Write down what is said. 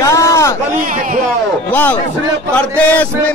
गली दिखलाओ। वाह, परदेश में।